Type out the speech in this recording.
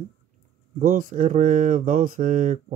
GOS R12.